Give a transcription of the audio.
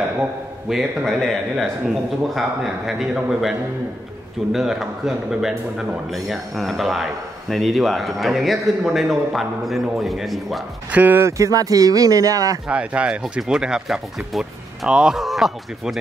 พวกเวฟทั้งหลายแหล่นี่แหละ Super Cub เนี่ยแทนที่จะต้องไปแว้น tuner ทำเครื่องไปแว้นบนถนนอะไรเงี้ยอันตราย ในนี้ดีกว่าจุดจบ อย่างเงี้ยขึ้นบน dyno ปั่นบน dyno อย่างเงี้ยดีกว่า คือ Christmas tree วิ่งในเนี้ยนะ ใช่ใช่60 ฟุตนะครับจับ60 ฟุต อ๋อ 60 ฟุต.